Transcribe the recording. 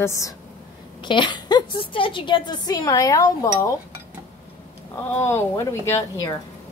This can't. Instead, you get to see my elbow. Oh, what do we got here?